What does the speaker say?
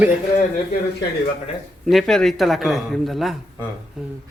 ಎಕರೆ Napier ಹಚ್ಕೊಂಡಿವಿ ಆ ಕಡೆ. Napier ಇತ್ತಲ್ಲ ಆ ಕಡೆ ನಿಮ್ದೆಲ್ಲ? ಹಾಂ. ಹ್ಞೂ.